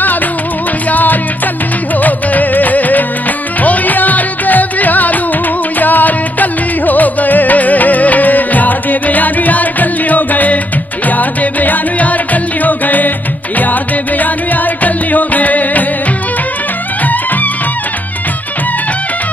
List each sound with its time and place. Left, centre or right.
0.8 s music: left
17.0 s music: left